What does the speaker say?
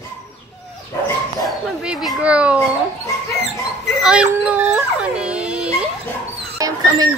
My baby girl. I know, honey. I am coming.